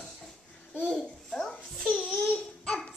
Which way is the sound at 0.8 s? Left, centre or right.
Centre.